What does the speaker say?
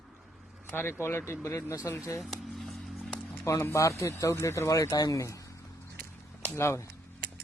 સારી quality breed નસલ છે, પણ 12થી 14 લીટરવાળી ટાઈમની લાવે.